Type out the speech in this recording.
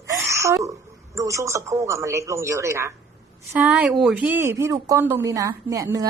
ดูช่วงสะโพกอะมันเล็กลงเยอะเลยนะ ใช่อุ้ยพี่ดูก้นตรงนี้นะเนี่ยเนื้อ